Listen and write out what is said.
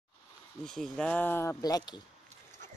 This is the Blackie.